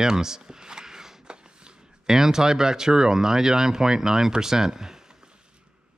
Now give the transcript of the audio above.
Antibacterial, 99.9%.